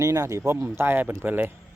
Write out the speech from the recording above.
นี่นะที่ผมใต้ให้เพื่อนๆเลย